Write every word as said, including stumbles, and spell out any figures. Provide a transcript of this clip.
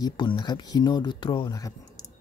ญี่ปุ่นนะครับฮิโนดุโตรนะครับ